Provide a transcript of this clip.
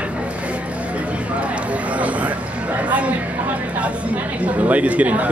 The lady's getting